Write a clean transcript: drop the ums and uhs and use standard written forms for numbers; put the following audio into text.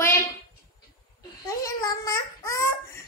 Em.